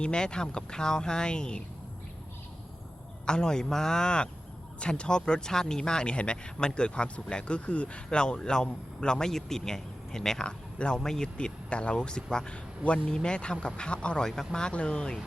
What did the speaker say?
แม่ทำกับข้าวให้ อร่อยมาก ฉันชอบรสชาตินี้มากนี่เห็นไหมมันเกิดความสุขแล้วก็คือเราไม่ยึดติดไง เห็นไหมคะ เราไม่ยึดติดแต่เรารู้สึกว่าวันนี้แม่ทำกับข้าวอร่อยมากๆเลย